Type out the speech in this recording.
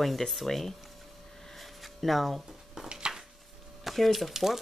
Going this way. Now, here's a 4.